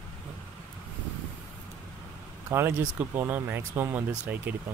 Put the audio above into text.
காலேஜஸ்க்கு போனால் மேக்ஸிமம் வந்து ஸ்ட்ரைக் அடிப்பாங்க.